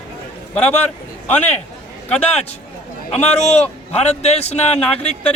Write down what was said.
બરાબર? અને કદાચ અમારું ભારત દેશના નાગરિક તરીકે.